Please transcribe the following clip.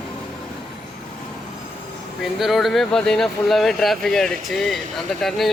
இப்போ இந்த ரோடுமே பார்த்தீங்கன்னா ஃபுல்லாகவே டிராஃபிக் ஆகிடுச்சு. அந்த டர்னிங்.